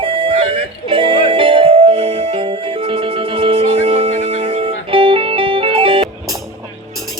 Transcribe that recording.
ได้เลยโอ้ย รอให้หมดก่อนแล้วค่อยลงมา